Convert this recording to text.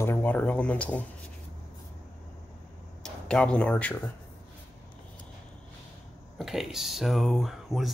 Another water elemental. Goblin Archer. Okay, so what is